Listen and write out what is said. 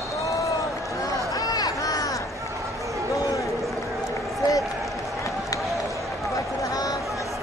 Sit. Back to the half.